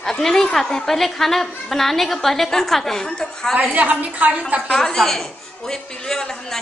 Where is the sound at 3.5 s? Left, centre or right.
Right.